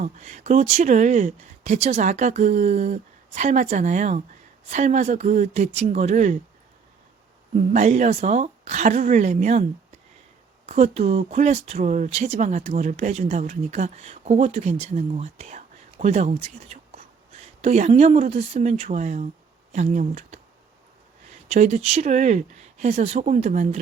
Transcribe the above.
그리고 취를 데쳐서 아까 그 삶았잖아요. 삶아서 그 데친 거를 말려서 가루를 내면 그것도 콜레스테롤, 체지방 같은 거를 빼준다 그러니까 그것도 괜찮은 것 같아요. 골다공증에도 좋고. 또 양념으로도 쓰면 좋아요. 양념으로도. 저희도 취를 해서 소금도 만들어.